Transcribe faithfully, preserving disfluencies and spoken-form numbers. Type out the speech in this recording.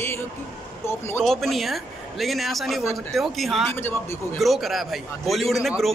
ये है कि top notch top नहीं है, लेकिन ऐसा नहीं बोल सकते हो कि हाँ में जब आप देखोगे ग्रो करा है भाई, बॉलीवुड ने ग्रो।